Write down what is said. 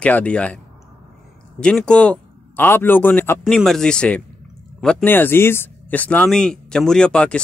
क्या दिया है, जिनको आप लोगों ने अपनी मर्ज़ी से वतन अज़ीज़ इस्लामी जमहूरिया पाकिस्तान।